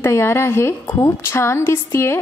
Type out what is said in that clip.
तयार आहे, खूप छान दिसतीये.